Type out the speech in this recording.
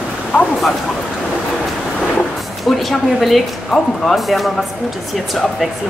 Augenbrauenprodukte. Und ich habe mir überlegt, Augenbrauen wäre mal was Gutes hier zur Abwechslung.